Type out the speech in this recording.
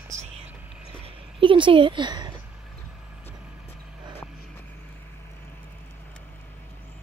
See it. You can see it.